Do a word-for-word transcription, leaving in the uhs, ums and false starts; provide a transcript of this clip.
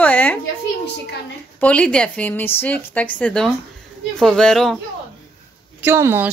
Ε. Διαφήμιση κάνε. Πολύ διαφήμιση, κοιτάξτε εδώ. Φοβερό. Κι όμως.